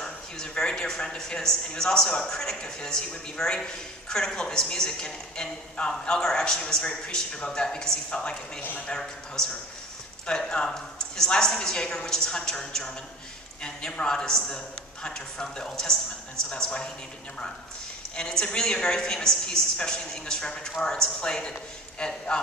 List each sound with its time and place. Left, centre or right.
0.0 s a woman's voice: centre
18.1 s a woman's voice: left